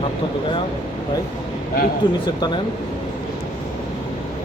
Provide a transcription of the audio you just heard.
হাতটা ঢুকায়া ভাই একটু নিচে টানেন।